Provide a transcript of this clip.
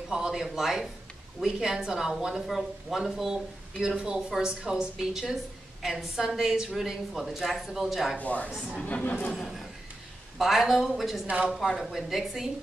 Quality of life, weekends on our wonderful, wonderful, beautiful First Coast beaches, and Sundays rooting for the Jacksonville Jaguars. Bilow, which is now part of Winn-Dixie,